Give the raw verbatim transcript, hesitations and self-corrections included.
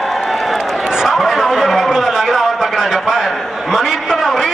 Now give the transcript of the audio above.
سامنے نوجوان گبھرو دا لگدا اور تکڑا جپھا ہے منی دھنوری۔